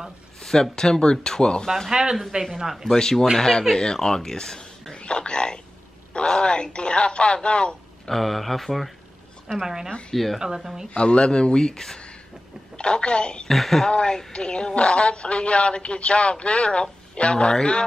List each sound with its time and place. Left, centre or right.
0.4 s speech: centre
2.3 s speech: right
2.7 s speech: centre
3.0 s speech: left
4.9 s a woman's voice: left
8.1 s speech: centre
9.6 s speech: centre
10.1 s speech: centre
10.6 s speech: centre
10.9 s a woman's voice: left; by 12.0 s centre
12.7 s a woman's voice: left
13.5 s speech: centre
13.8 s a woman's voice: left